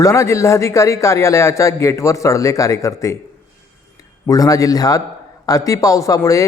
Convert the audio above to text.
बुलढाणा जिल्हाधिकारी कार्यालयाच्या गेटवर चढले कार्यकर्ते. बुलढाणा जिल्ह्यात अतिपावसामुळे.